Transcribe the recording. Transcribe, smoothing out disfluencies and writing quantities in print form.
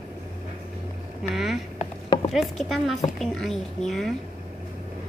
Nah, terus kita masukin airnya.